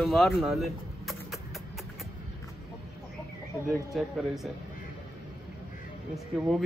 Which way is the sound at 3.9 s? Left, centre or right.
Centre.